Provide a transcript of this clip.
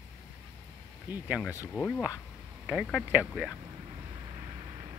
ピーちゃんがすごいわ。大活躍や。